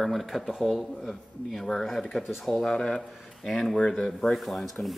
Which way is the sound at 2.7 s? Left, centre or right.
Centre.